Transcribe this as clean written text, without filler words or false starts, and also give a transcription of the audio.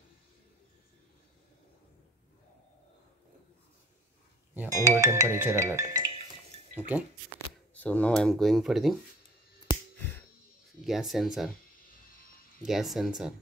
Yeah, over temperature alert. Okay, so now I am going for the gas sensor. Gas sensor.